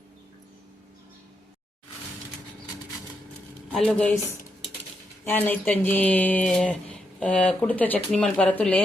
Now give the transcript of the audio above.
Hello guys, ಯಾನ್ ಇತ್ತೊಂಜಿ ಕುಡುತ ಚಟ್ನಿ ಮಲ್ಪರ ತುಲೆ.